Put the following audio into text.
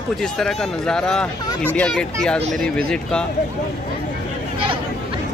कुछ इस तरह का नज़ारा इंडिया गेट की आज मेरी विज़िट का।